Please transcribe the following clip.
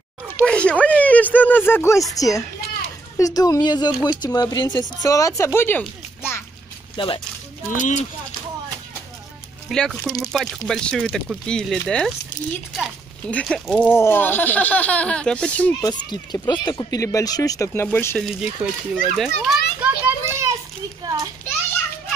Ой, ой, что у нас за гости? Что у меня за гости, моя принцесса? Целоваться будем? Да. Давай. Гля, какую мы пачку большую-то купили, да? Скидка. О, да почему по скидке? Просто купили большую, чтобы на больше людей хватило, да? Вот сколько Несквика!